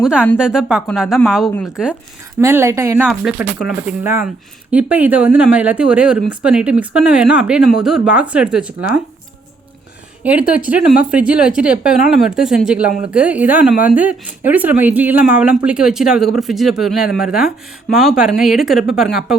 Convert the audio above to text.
போது அந்த இதை பார்க்கணும். அதுதான் மாவு உங்களுக்கு மேலே லைட்டாக என்ன அப்ளை பண்ணிக்கணும் பார்த்தீங்களா. இப்போ இதை வந்து நம்ம எல்லாத்தையும் ஒரே ஒரு மிக்ஸ் பண்ணிவிட்டு, மிக்ஸ் பண்ண வேணாம், அப்படியே நம்ம வந்து ஒரு பாக்ஸில் எடுத்து வச்சுக்கலாம். எடுத்து வச்சுட்டு நம்ம ஃப்ரிட்ஜில் வச்சுட்டு எப்போ வேணாலும் நம்ம எடுத்து செஞ்சுக்கலாம். உங்களுக்கு இதான் நம்ம வந்து எப்படி சொல்ல, இட்லியெல்லாம் மாவெல்லாம் புளிக்க வச்சுட்டு அதுக்கப்புறம் ஃப்ரிட்ஜில் போயிடலாம். அந்த மாதிரி தான் மாவு பாருங்கள். எடுக்கிறப்ப பாருங்கள், அப்போ.